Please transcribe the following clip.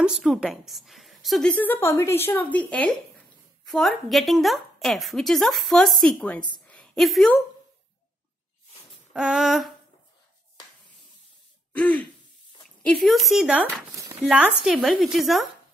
Comes two times. So this is the permutation of the L for getting the F, which is the first sequence. If you see the last table, which is a